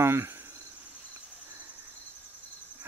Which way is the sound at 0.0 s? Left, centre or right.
Right.